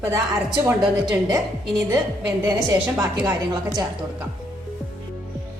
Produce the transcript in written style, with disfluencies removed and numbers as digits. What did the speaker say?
അപ്പോൾ ഇതാ അരച്ചു കൊണ്ടുവന്നിട്ടുണ്ട്. ഇനി ഇത് വെന്തതിന് ശേഷം ബാക്കി കാര്യങ്ങളൊക്കെ ചേർത്ത് കൊടുക്കാം.